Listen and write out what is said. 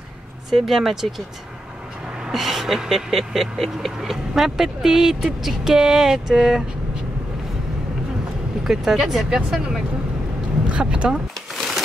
C'est bien ma chiquette. Ma petite chiquette. Regarde, il n'y a personne au McDo. Ah putain.